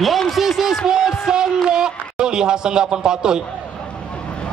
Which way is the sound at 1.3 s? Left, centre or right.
Centre.